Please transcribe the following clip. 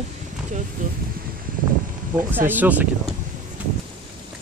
ちょっと。お、殺生石だ。